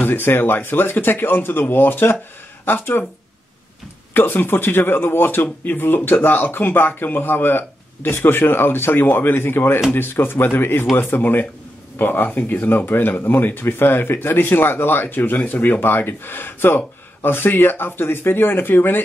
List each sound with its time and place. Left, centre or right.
0.0 s speech: left
4.1 s speech: left
15.8 s speech: left